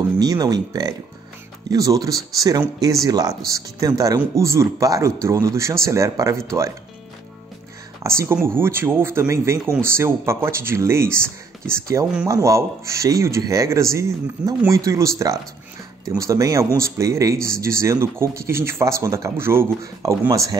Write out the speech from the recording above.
Domina o Império. E os outros serão exilados, que tentarão usurpar o trono do chanceler para a vitória. Assim como Root, Wolf também vem com o seu pacote de leis, que é um manual cheio de regras e não muito ilustrado. Temos também alguns player aids dizendo o que a gente faz quando acaba o jogo, algumas regras.